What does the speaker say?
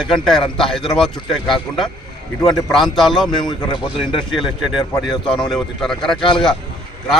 Second tyre అంతా హైదరాబాద్ చుట్టే కాకుండా ఇటువంటి ప్రాంతాల్లో మేము ఇక్కడ పొద్దున ఇండస్ట్రియల్ ఎస్టేట్ ఏర్పాటు చేస్తాము, లేకపోతే ఇట్లా రకరకాలుగా.